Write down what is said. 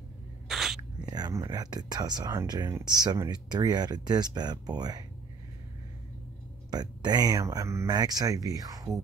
Yeah, I'm gonna have to toss 173 out of this bad boy. But damn, a max IV.